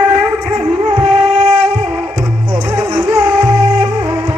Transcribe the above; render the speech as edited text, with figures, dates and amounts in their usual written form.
ชัยโย โอ้พระเจ้าค่ะ โย